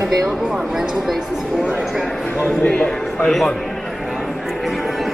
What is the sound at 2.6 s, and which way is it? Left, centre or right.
Speech, left.